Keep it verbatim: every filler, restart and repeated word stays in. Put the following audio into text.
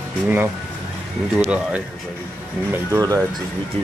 You know, we do it all out here, baby. We make door latches, we do.